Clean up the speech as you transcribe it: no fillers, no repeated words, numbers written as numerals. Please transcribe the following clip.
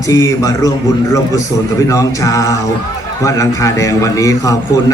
ที่มาร่วมบุญร่วมกุศลกับพี่น้องชาววัดหลังคาแดงวันนี้ขอบคุณ